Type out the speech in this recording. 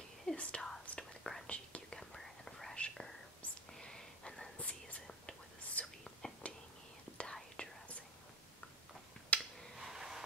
Is tossed with crunchy cucumber and fresh herbs, and then seasoned with a sweet and tangy Thai dressing.